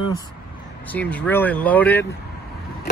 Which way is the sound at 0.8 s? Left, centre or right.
Centre.